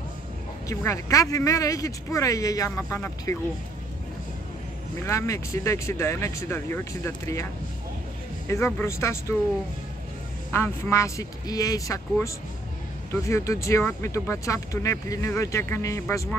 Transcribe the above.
Και βγάζει. Κάθε μέρα είχε τσπούρα η γιαγιά μ' απάν' απ' τ' φυγού. Μιλάμε 60, 61, 62, 63. Εδώ μπροστά στο, αν θμάσαι ή έεις ακούς, το θείο τον Τσιώτ με τον πατσάπ τον έπλυνε εδώ και έκανε μπασμό.